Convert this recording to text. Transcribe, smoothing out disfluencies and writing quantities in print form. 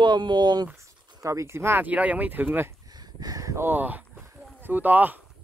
ชั่วโมงกับอีก15 นาทีเรายังไม่ถึงเลย โอ้ สู้ต่อ